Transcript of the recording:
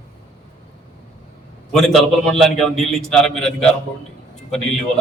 పోనీ తలుపుల మండలానికి ఏమైనా నీళ్ళు ఇచ్చినారా మీరు అధికారంలో ఉండి? చుక్క నీళ్ళు ఇవ్వాల.